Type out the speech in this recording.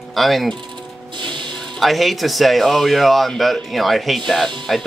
I mean, I hate to say, oh yeah, I'm better, you know, I hate that.